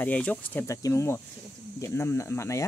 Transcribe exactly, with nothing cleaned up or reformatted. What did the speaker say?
Jok step dakimingmo demna manaya.